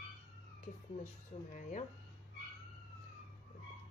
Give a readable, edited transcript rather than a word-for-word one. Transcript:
كيف ما شفتوا معايا.